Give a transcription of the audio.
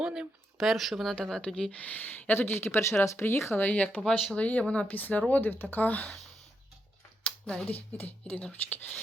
Першу вона така тоді. Я тоді тільки перший раз приїхала, і як побачила її, вона після родів така. Да, іди, іди, іди на ручки.